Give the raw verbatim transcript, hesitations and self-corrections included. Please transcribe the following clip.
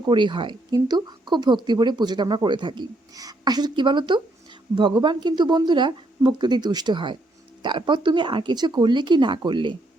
করেই হয়, কিন্তু খুব ভক্তি ভরে পুজোটা আমরা করে থাকি। আসলে কী বলতো, ভগবান কিন্তু বন্ধুরা ভক্তিতেই তুষ্ট হয়। তারপর তুমি আর কিছু করলে কি না করলে।